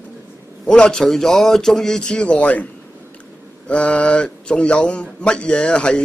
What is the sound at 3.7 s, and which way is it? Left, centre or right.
A man's voice, centre.